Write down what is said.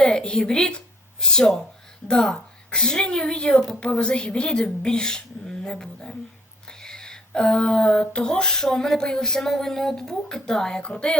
Гібрид, все. Да. К сожалению, відео по ПВЗ гібриду більш не буде. Того, що у мене появився новий ноутбук, да, я крутий.